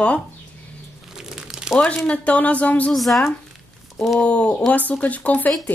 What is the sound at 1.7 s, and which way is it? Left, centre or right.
Speech, left.